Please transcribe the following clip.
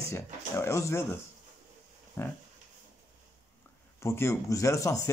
É os Vedas. Né? Porque os Vedas são a